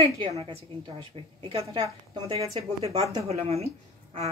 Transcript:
আমার কাছে কিন্তু আসবে। এই কথাটা তোমাদের কাছে বলতে বাধ্য হলাম আমি। আর।